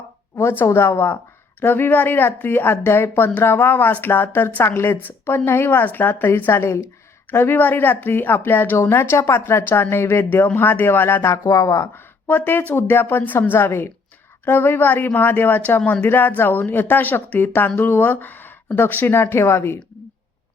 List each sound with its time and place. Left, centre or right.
0.6 s speech: left
7.3 s speech: left
10.2 s speech: left
11.3 s speech: left
12.3 s speech: left